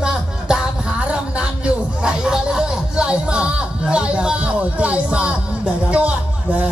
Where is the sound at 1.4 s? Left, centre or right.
Centre.